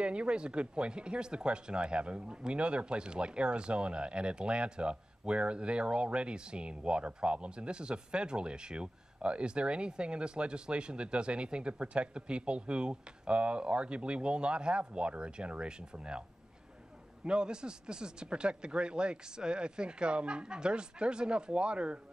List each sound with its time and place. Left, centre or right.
0.0 s speech: right